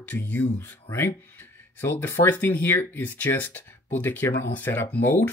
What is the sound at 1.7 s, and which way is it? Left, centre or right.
Speech, left.